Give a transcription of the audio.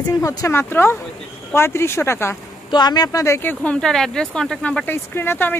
হচ্ছে মাত্র 3500 টাকা। তো আমি আপনাদেরকে ঘোমটার অ্যাড্রেস, কন্ট্যাক্ট নাম্বারটা স্ক্রিনে তো আমি